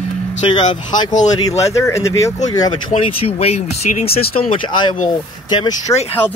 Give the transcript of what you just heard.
So you're gonna have high quality leather in the vehicle. You're gonna have a 22-way seating system, which I will demonstrate how